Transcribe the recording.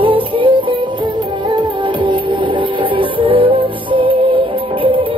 시작한 멜로디 셀 수 없이.